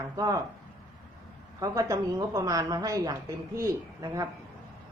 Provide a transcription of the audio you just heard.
ๆ ก็ เขาก็จะมีงบประมาณมาให้อย่างเต็มที่นะครับ